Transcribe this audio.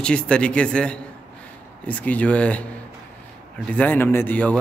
कुछ इस तरीके से इसकी जो है डिज़ाइन हमने दिया हुआ।